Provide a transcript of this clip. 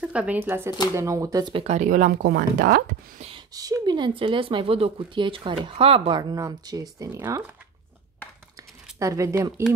Cred că a venit la setul de noutăți pe care eu l-am comandat. Și, bineînțeles, mai văd o cutie aici care habar n-am ce este în ea. Dar vedem.